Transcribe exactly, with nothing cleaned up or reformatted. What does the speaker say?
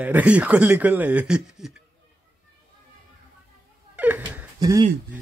यो कसले कसलाई?